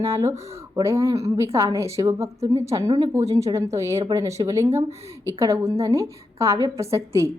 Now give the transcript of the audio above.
ఉడయాంబిక అనే శివభక్తుని చన్నుని పూజించడంతో ఏర్పడిన శివలింగం ఇక్కడ ఉందని కావ్య ప్రసక్తి.